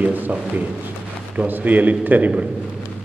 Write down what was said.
Years of age. It was really terrible.